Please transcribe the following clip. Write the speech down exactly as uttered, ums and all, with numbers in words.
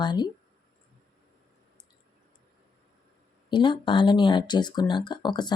ఇలా పాలని యాడ్ చేసుకున్నాక ఒకసారి.